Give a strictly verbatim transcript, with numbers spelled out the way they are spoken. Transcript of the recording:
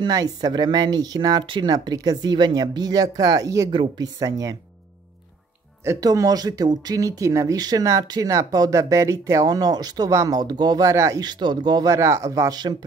Najsavremenijih načina prikazivanja biljaka je grupisanje. To možete učiniti na više načina, pa odaberite ono što vama odgovara i što odgovara vašem.